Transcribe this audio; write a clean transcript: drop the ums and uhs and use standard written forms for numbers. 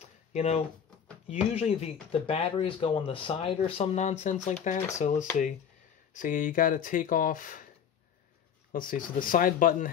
You know, usually the batteries go on the side or some nonsense like that. So let's see. So you got to take off. Let's see. So the side button